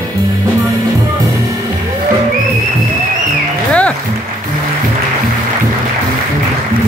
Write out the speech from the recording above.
Yeah.